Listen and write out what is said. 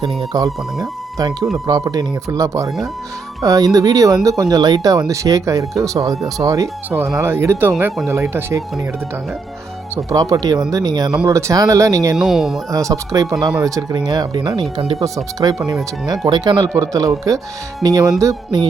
நீங்கள் கால் பண்ணுங்கள். Thank you. இந்த ப்ராப்பர்ட்டியை நீங்கள் ஃபுல்லாக பாருங்கள். இந்த வீடியோ வந்து கொஞ்சம் லைட்டாக வந்து ஷேக் ஆகிருக்கு. ஸோ அதுக்கு சாரி. ஸோ அதனால் எடுத்தவங்க கொஞ்சம் லைட்டாக ஷேக் பண்ணி எடுத்துட்டாங்க. ஸோ ப்ராப்பர்ட்டியை வந்து நீங்கள் நம்மளோட சேனலை நீங்கள் இன்னும் சப்ஸ்கிரைப் பண்ணாமல் வச்சுருக்கிறீங்க அப்படின்னா நீங்கள் கண்டிப்பாக சப்ஸ்கிரைப் பண்ணி வச்சுக்கோங்க. கொடைக்கானல் பொறுத்தளவுக்கு நீங்கள் வந்து நீங்கள்